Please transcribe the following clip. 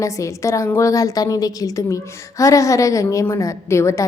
नसेल तर आंघोळ घालताना देखील तुम्ही हर हर गंगे म्हणत देवता.